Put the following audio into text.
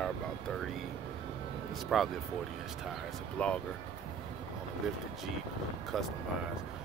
About 30, it's probably a 40-inch tire. It's a Blogger on a lifted Jeep, customized.